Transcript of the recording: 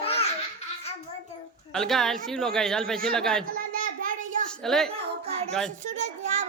હાલ ગાય, હાલ શિવલો ગાય, હાલ ભાઈ શિવલા ગાય. અલે ગાય. સુરત.